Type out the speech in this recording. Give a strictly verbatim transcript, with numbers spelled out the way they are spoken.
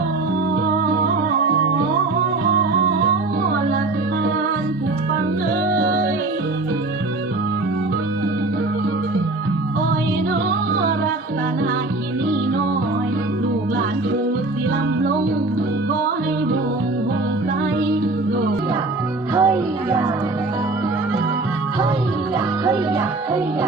ละทานผู้ฟังเอ้ย โอ้ยน้อรัตนาคีนีน้อย ลูกหลานผู้สิลำลง ขอให้หงหงใจ โลก เฮ้ยยา เฮ้ยยาเฮ้ยยาเฮ้ยยา